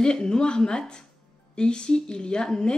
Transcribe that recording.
Il est noir mat et ici il y a